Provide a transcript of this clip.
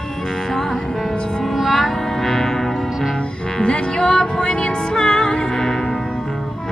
Thought for a while that your poignant smile.